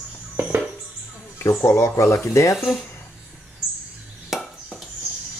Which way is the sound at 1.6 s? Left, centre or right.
Left.